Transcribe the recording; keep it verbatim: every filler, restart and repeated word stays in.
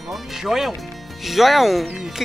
Joia um. Joia um. Que